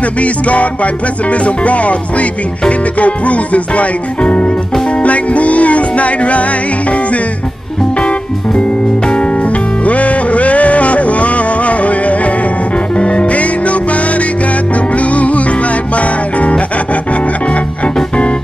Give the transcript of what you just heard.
Enemies scarred by pessimism barbs, leaving indigo bruises like moon's night rising. Oh, oh, oh, yeah. Ain't nobody got the blues like mine.